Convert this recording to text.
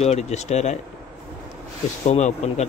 जो रजिस्टर है इसको मैं ओपन कर।